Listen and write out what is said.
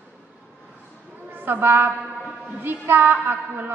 Sebab jika aku.